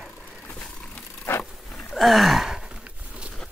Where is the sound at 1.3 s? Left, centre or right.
Left.